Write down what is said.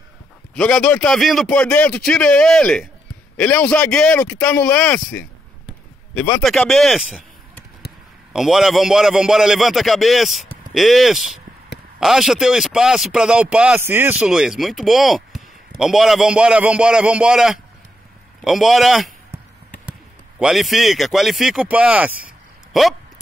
O jogador tá vindo por dentro, tira ele. Ele é um zagueiro que tá no lance. Levanta a cabeça. Vambora, vambora, vambora, levanta a cabeça. Isso. Acha teu espaço para dar o passe. Isso, Luiz. Muito bom. Vambora, vambora, vambora, vambora. Vambora. Qualifica, qualifica o passe. Hop!